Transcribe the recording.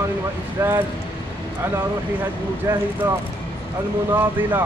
وإجلال على روح هذه المجاهدة المناضلة.